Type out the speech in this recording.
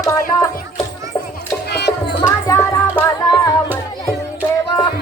रामाला, माझ्या रामाला मंदिरी देवा.